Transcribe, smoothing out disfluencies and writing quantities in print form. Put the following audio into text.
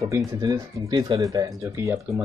Protein synthesis increase कर देता है, जो कि आपके।